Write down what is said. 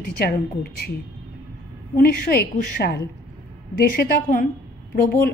স্মৃতিচারণ করছি। 1921 সাল, দেশে তখন প্রবল